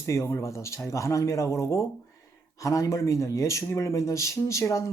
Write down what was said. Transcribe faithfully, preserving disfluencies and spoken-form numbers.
영을 받아서 자기가 하나님이라고 그러고 하나님을 믿는, 예수님을 믿는 신실한.